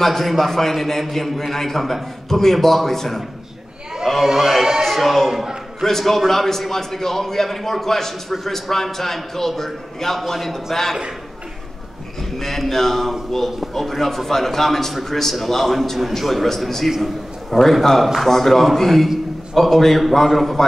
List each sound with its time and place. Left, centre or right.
0.0 s a man's voice: centre
4.1 s crowd: centre
4.4 s a man's voice: centre
12.2 s a man's voice: centre
18.3 s a man's voice: centre